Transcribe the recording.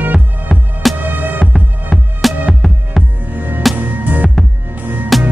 (no speech)